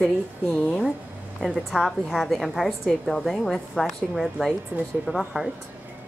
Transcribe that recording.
City theme. And at the top we have the Empire State Building with flashing red lights in the shape of a heart.